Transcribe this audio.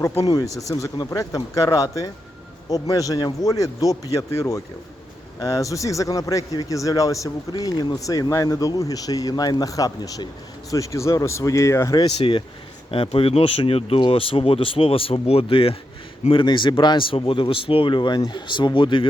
Пропонується цим законопроектом карати обмеженням волі до 5 років. З усіх законопроєктів, які з'являлися в Україні, ну, цей найнедолугіший і найнахабніший з точки зору своєї агресії по відношенню до свободи слова, свободи мирних зібрань, свободи висловлювань, свободи.